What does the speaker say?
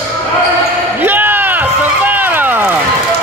Yeah, Savannah!